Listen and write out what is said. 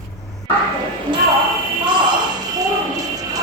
8 9 6 3।